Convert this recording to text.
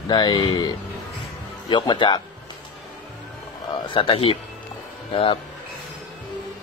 ได้ ยกมาจาก สัตหีบ นะครับ